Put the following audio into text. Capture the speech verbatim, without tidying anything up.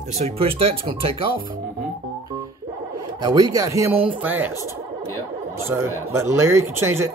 So you push that, it's gonna take off. Mm-hmm. Now we got him on fast. Yep. I like fast. So, but Larry can change that.